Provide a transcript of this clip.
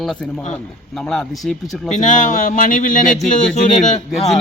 സിനിമകളുണ്ട്, നമ്മളെ അതിശയിപ്പിച്ചിട്ടുള്ള. പിന്നെ മണി വില്ലനേറ്റിൽ. ഗജനിയുണ്ട്.